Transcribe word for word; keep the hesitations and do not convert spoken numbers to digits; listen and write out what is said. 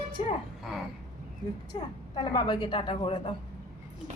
আচ্ছা। হ্যাঁ। আচ্ছা, তাহলে বাবাকে টাটা করে দাও।